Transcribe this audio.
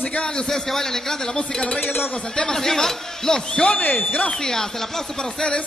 Musical de ustedes que bailan en grande la música de los Reyes Locos. El tema se llama Los Chones. Gracias. El aplauso para ustedes.